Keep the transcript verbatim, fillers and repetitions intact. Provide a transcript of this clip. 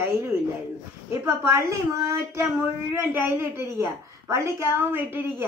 ടൈലും ഇല്ലായിരുന്നു. ഇപ്പൊ പള്ളി മുറ്റം മുഴുവൻ ടൈലിട്ടിരിക്കുക, പള്ളിക്കകവും ഇട്ടിരിക്കുക.